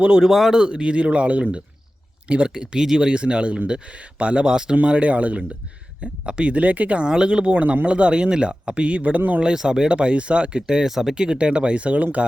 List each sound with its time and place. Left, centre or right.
0.2 s speech: centre
0.5 s speech: right
3.1 s speech: right
7.0 s speech: right
9.4 s speech: centre
10.8 s speech: centre
11.1 s speech: right